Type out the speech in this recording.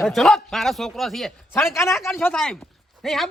ચલો. મારો છોકરો છે, સણકા ના કરશો સાહેબ. નહીં.